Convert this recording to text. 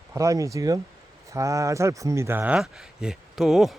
바람이 지금 살살 붑니다. 예, 또.